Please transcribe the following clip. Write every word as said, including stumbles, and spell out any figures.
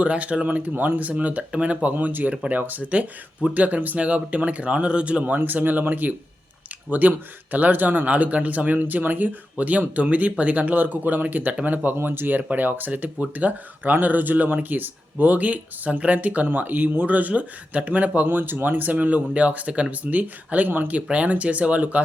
రాష్ట్రాల్లో మనకి మార్నింగ్ సమయంలో దట్టమైన పొగమంచు ఏర్పడే అవకాశాలు అయితే పూర్తిగా కనిపిస్తున్నాయి. కాబట్టి మనకి రానున్న రోజుల్లో మార్నింగ్ సమయంలో మనకి ఉదయం తెల్లవారుజామున నాలుగు గంటల సమయం నుంచి మనకి ఉదయం తొమ్మిది పది గంటల వరకు కూడా మనకి దట్టమైన పొగమంచు ఏర్పడే అవకాశాలు అయితే పూర్తిగా రానున్న రోజుల్లో మనకి భోగి, సంక్రాంతి, కనుమ ఈ మూడు రోజులు దట్టమైన పొగమంచు మార్నింగ్ సమయంలో ఉండే అవకాశం కనిపిస్తుంది. అలాగే మనకి ప్రయాణం చేసే వాళ్ళు.